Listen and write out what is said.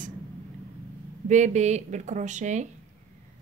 Bébé بالكروشيه.